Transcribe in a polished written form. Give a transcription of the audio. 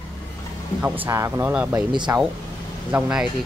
Họng xả của nó là 76. Dòng này thì.